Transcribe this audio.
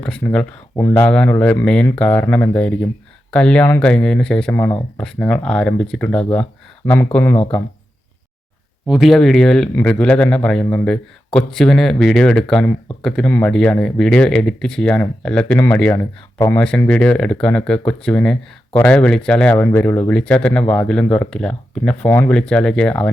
പ്രശ്നങ്ങൾ ഉണ്ടാകാനുള്ള മെയിൻ കാരണം എന്തായിരിക്കും? കല്യാണം കഴിഞ്ഞതിന് ശേഷമാണോ പ്രശ്നങ്ങൾ ആരംഭിച്ചിട്ടുണ്ടാകുക? നമുക്കൊന്ന് നോക്കാം. പുതിയ വീഡിയോയിൽ മൃദുല തന്നെ പറയുന്നുണ്ട്, കൊച്ചുവിന് വീഡിയോ എടുക്കാനും ഒക്കത്തിനും മടിയാണ്, വീഡിയോ എഡിറ്റ് ചെയ്യാനും എല്ലാത്തിനും മടിയാണ്. പ്രൊമോഷൻ വീഡിയോ എടുക്കാനൊക്കെ കൊച്ചുവിന് കുറേ വിളിച്ചാലേ അവൻ വരുള്ളൂ, വിളിച്ചാൽ തന്നെ വാതിലും തുറക്കില്ല, പിന്നെ ഫോൺ വിളിച്ചാലൊക്കെ അവൻ.